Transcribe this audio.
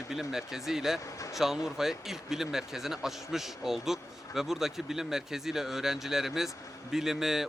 Bilim Merkezi ile Şanlıurfa'ya ilk bilim merkezini açmış olduk ve buradaki bilim merkezi ile öğrencilerimiz bilimi,